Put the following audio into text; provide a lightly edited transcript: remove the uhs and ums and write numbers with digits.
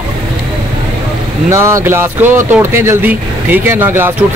ना ग्लास को तोड़ते हैं जल्दी, ठीक है, ना ग्लास टूटता।